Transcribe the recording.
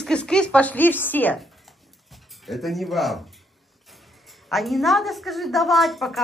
Кыс-кыс, пошли все. Это не вам. А не надо, скажи, давать пока.